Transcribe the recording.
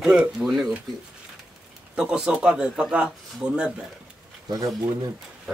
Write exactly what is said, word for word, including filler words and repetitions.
Bone opi. Tokosoka be paka bonebe. Paka bone.